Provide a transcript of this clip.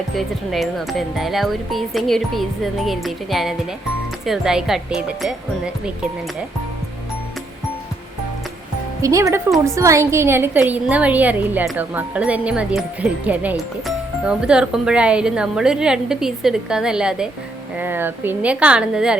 വെച്ചിട്ടുണ്ടായിരുന്നു. അപ്പോൾ എന്തായാലും ആ ഒരു പീസെങ്കിൽ ഒരു പീസ് എന്ന് കരുതിയിട്ട് ഞാനതിനെ ചെറുതായി കട്ട് ചെയ്തിട്ട് ഒന്ന് വെക്കുന്നുണ്ട്. പിന്നെ ഇവിടെ ഫ്രൂട്ട്സ് വാങ്ങിക്കഴിഞ്ഞാൽ കഴിയുന്ന വഴി അറിയില്ല കേട്ടോ, മക്കൾ തന്നെ മതി അത് കഴിക്കാനായിട്ട്. നോമ്പ് തുറക്കുമ്പോഴായാലും നമ്മളൊരു 2 പീസ് എടുക്കാന്നല്ലാതെ പിന്നെ കാണുന്നത്.